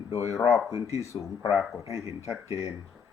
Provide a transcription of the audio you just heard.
โดยรอบพื้นที่สูงปรากฏให้เห็นชัดเจน